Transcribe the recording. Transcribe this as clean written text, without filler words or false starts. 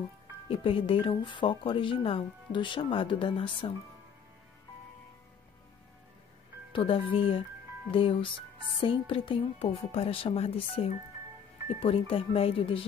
E perderam o foco original do chamado da nação. Todavia, Deus sempre tem um povo para chamar de seu, e por intermédio de